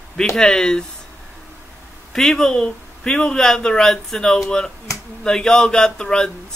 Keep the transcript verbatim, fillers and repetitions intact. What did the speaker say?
Because people, people got the rights to know what, like, y'all got the rights.